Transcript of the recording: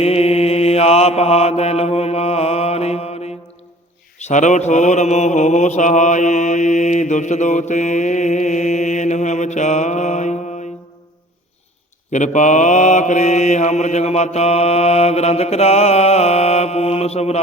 आप हाथ दै लेहु उबारी। सरब ठौर मो होहु सहाई, दुष्ट दोख ते लेहु बचाई। कृपा करी हम पर जगमाता, ग्रंथ करा पूरन सुभ।